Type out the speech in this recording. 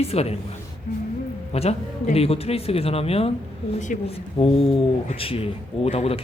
Trace가 되는 거야. 맞아? 근데 이거 trace 계산하면 55. 오, 그치. 오, 나보다.